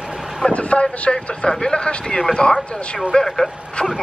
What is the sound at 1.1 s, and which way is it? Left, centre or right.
Speech, left.